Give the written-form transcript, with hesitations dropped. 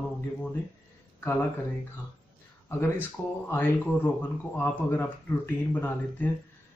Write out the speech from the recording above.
होंगे वो उन्हें काला करेगा। अगर इसको ऑयल को, रोगन को आप अगर आप रूटीन बना लेते हैं।